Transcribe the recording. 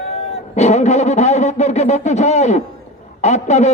সংখ্যালঘু ভাই বোনদেরকে বলতে চাই, আপনাদের।